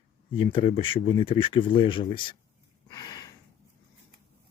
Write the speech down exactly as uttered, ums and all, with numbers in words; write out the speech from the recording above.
Їм треба, щоб вони трішки влежались.